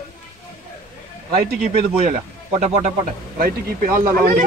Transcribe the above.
Right keep ചെയ്ത് പോയല്ലോ. പോട്ടെ പോട്ടെ പോട്ടെ. Right keep. അല്ല വണ്ടി.